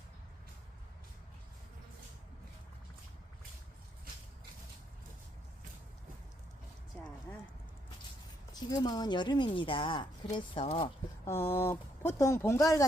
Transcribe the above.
자, 지금은 여름입니다. 그래서 보통 봄가을.